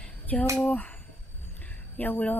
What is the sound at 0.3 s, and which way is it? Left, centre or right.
Speech, left.